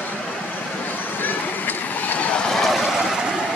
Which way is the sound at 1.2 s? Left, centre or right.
Left.